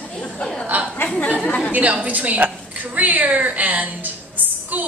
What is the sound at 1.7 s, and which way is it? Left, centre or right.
A man's voice, right.